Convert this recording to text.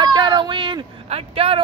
I gotta win. I gotta.